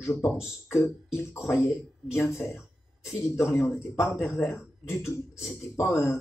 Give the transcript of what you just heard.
Je pense qu'il croyait bien faire. Philippe d'Orléans n'était pas un pervers du tout. C'était pas un.